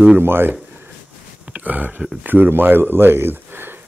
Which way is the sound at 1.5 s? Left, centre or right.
Right.